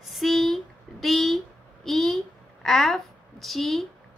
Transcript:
C, D, E, F, G.